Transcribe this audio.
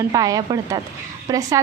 पाया पडतात. प्रसाद.